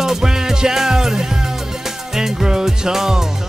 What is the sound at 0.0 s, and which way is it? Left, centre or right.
Music, centre.